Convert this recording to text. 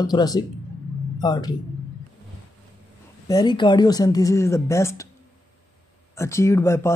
Thoracic artery. Pericardiocentesis is the best achieved by